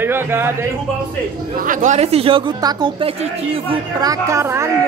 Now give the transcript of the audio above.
Jogada, hein? Agora esse jogo tá competitivo pra caralho.